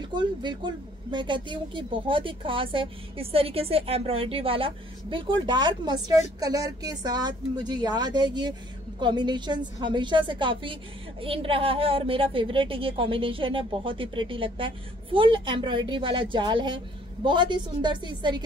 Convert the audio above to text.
बिल्कुल बिल्कुल मैं कहती हूँ कि बहुत ही खास है। इस तरीके से एम्ब्रॉयडरी वाला बिल्कुल dark mustard colour के साथ, मुझे याद है ये कॉम्बिनेशन हमेशा से काफ़ी इन रहा है और मेरा फेवरेट ये कॉम्बिनेशन है, बहुत ही प्रिटी लगता है। फुल एम्ब्रॉयडरी वाला जाल है, बहुत ही सुंदर सी इस तरीके।